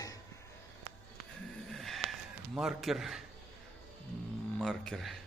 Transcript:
Маркер. Маркер.